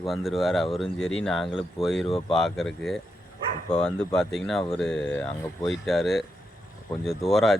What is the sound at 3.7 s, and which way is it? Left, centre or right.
Speech, left.